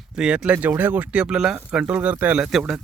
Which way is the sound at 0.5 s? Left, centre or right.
Right.